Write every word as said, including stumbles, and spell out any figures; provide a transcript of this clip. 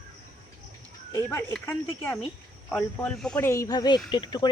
এইবার এখান থেকে আমি অল্প অল্প করে এইভাবে একটু একটু করে।